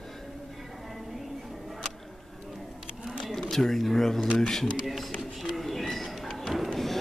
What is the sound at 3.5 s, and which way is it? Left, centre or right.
Speech, centre.